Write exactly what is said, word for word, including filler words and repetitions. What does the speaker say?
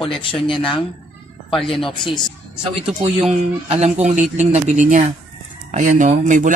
Collection niya ng Phalaenopsis. So ito po yung alam kong lately nabili niya. Ayan o, may bulaklak.